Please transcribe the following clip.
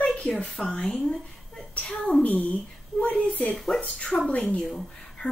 Like you're fine. Tell me, what is it? What's troubling you? Her